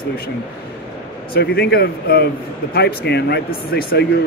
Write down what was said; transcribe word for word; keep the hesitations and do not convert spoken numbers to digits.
Solution. So if you think of, of the PipeScan, right, this is a cellular